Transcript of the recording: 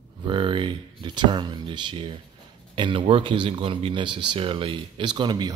Very determined this year. And the work isn't going to be necessarily, it's going to be